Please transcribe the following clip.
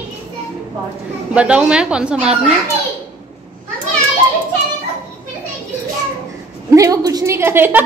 बताऊं मैं कौन सा मारना है? नहीं, वो कुछ नहीं करेगा।